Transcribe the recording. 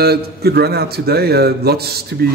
Good run out today. Lots to be